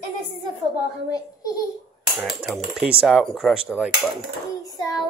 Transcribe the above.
And this is a football helmet. All right, tell them to peace out and crush the like button. Peace out.